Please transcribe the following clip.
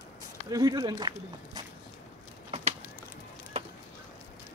अरे वीडियो।